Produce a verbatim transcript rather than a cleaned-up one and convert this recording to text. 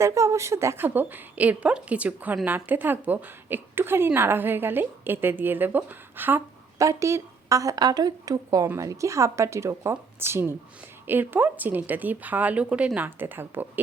অবশ্য দেখাবো। এরপর কিছুক্ষণ নাড়তে থাকবো। একটুখানি নাড়া হয়ে গেলেই এতে দিয়ে দেবো হাফ বাটির আরও একটু কম আর কি, হাফ বাটিরও কম চিনি। এরপর চিনিটা দিয়ে ভালো করে নাড়তে থাকবো।